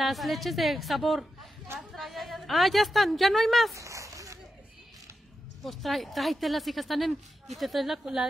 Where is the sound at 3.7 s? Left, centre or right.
Right.